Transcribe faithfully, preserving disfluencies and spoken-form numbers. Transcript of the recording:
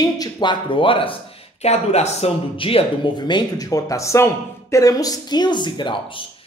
vinte e quatro horas, que é a duração do dia do movimento de rotação, teremos quinze graus.